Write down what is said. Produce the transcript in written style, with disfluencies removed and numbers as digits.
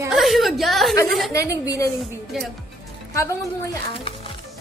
Ay, wag yan. Ano? Neneng B, Neneng B. Habang umungaya ah.